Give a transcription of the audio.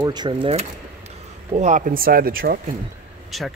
Door trim there. We'll hop inside the truck and check